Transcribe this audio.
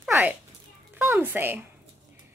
Right, pharmacy.